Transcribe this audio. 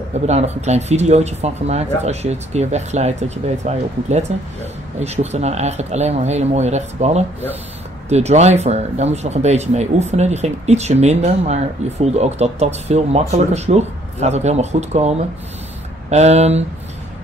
We hebben daar nog een klein videootje van gemaakt. Dat als je het een keer wegglijdt, dat je weet waar je op moet letten. En je sloeg daarna eigenlijk alleen maar hele mooie rechte ballen. De driver, daar moet je nog een beetje mee oefenen. Die ging ietsje minder, maar je voelde ook dat dat veel makkelijker sloeg. Gaat ook helemaal goed komen.